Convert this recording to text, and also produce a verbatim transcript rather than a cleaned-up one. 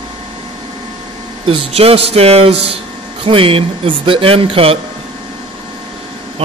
Is just as clean as the end cut.